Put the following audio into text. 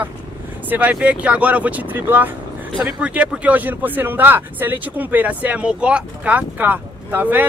Cê vai ver que agora eu vou te driblar. Sabe por quê? Porque hoje você não dá. Cê é leite com pera, cê é mocó, kk. Tá vendo?